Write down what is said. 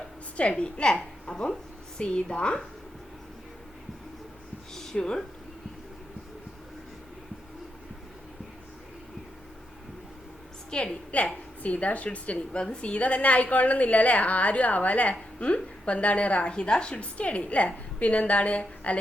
Study അല്ലേ? അപ്പം Sita should study അല്ലേ? Sita should study. അത് സീത തന്നെ ആയിക്കൊള്ളണമെന്നില്ല അല്ലേ? ആരും ആവാം അല്ലേ? അപ്പൊ എന്താണ്? റാഹിദ should study അല്ലേ? പിന്നെന്താണ്?